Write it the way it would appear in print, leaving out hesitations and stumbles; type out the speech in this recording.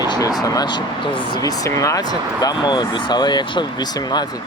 Закінчується начебто з 18, да, молодість, але якщо в 18.